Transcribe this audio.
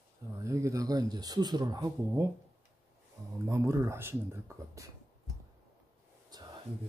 자, 여기다가 이제 수술을 하고 마무리를 하시면 될 것 같아요. 자, 여기.